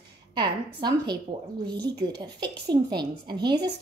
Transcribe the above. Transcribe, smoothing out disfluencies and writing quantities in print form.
And some people are really good at fixing things. And here's a